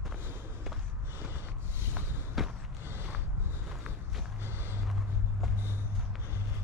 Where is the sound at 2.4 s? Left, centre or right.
Centre.